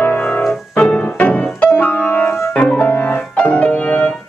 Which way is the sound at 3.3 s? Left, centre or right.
Left.